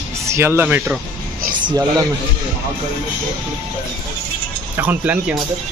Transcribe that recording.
Sealdah metro, Sealdah metro. এখন plan কি আমাদের?